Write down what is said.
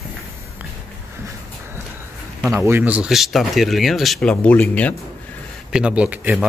Mana uyimiz g'ishtdan terilgan, g'isht bilan bo'lingan. Penoblok emas.